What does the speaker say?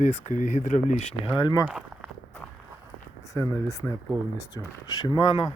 Дискові гідравлічні гальма. Все навісне повністю Shimano.